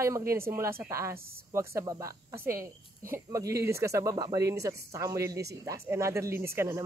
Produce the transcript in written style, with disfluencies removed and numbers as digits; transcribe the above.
Tayo maglinis simula sa taas, huwag sa baba. Kasi maglilinis ka sa baba, malinis at saka mo lilinis sa taas. Another linis ka na naman.